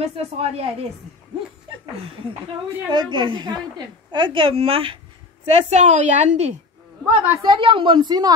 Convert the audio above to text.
Esesụk adia edesi. Okay, mma. Sesọñọ yak ndi. Bo Abasi ọdiọñ mbon se inọ.